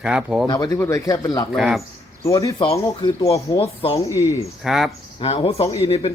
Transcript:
ครับผม นะไว้ที่พื้นใบแคบเป็นหลักเลย ครับ ตัวที่สองก็คือตัว Host 2E ครับ Host 2E นี่เป็น